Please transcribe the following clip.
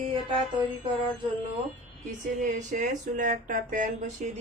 এটা তৈরি করার জন্য কিচেনে এসে চুলে একটা প্যান বসিয়ে।